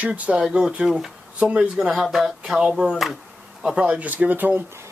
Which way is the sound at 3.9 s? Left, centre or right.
Right.